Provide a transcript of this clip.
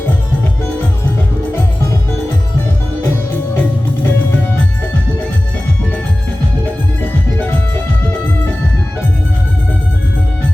(no speech)